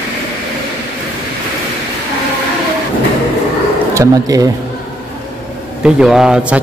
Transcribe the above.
Cho nó chị bây giờ.